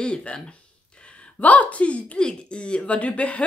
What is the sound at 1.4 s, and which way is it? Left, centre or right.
Speech, left.